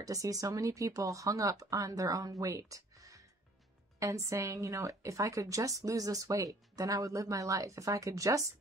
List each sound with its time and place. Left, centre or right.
0.0 s a woman's voice: right